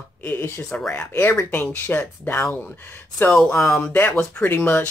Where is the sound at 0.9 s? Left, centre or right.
Left.